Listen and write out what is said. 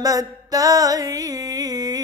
التعيين.